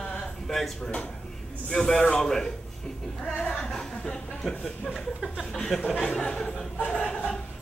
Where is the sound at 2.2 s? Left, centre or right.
Centre.